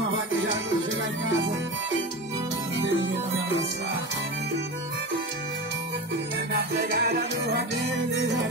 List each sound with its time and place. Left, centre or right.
6.8 s music: right